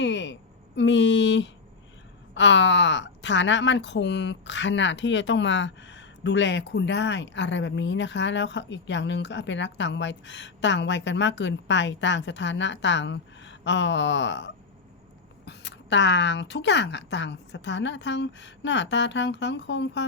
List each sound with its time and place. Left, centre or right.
0.0 s a woman's voice: left